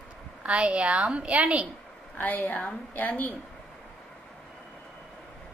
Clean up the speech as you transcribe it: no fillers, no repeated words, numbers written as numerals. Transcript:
I am yawning. I am yawning.